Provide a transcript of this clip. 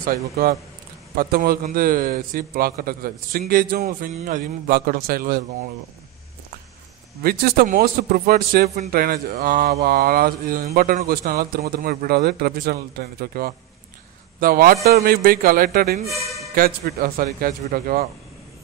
Soil, ஓகேவா? 19க்கு வந்து C, black cotton soil. ஸ்ரிங்கேஜும் ஸ்விங்கிங்கும் அதிகமாக black cotton soil தான் இருக்கும் உங்களுக்கு. Which is the most preferred shape in drainage? இது இம்பார்ட்டன்ட் கொஸ்டின் எல்லாம் திரும்ப திரும்ப ரிப்பீட் ஆகுது. ட்ரெபிஷனல் ட்ரைனேஜ், ஓகேவா? The water may be collected in catch pit, sorry, catch pit, ஓகேவா?